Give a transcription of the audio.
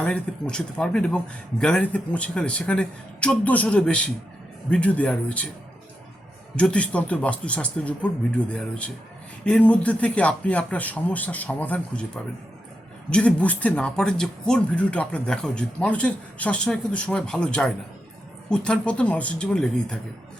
গ্যালারিতে পৌঁছতে পারবেন এবং গ্যালারিতে পৌঁছে গেলে সেখানে 1400-রও বেশি ভিডিও দেওয়া রয়েছে, জ্যোতিষতন্ত্র বাস্তুশাস্ত্রের উপর ভিডিও দেওয়া রয়েছে। এর মধ্যে থেকে আপনি আপনার সমস্যার সমাধান খুঁজে পাবেন। যদি বুঝতে না পারেন যে কোন ভিডিওটা আপনার দেখা উচিত, মানুষের সবসময় কিন্তু সময় ভালো যায় না, উত্থান পতন মানুষের জীবন লেগেই থাকে।